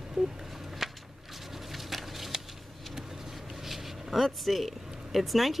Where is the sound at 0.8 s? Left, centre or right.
Centre.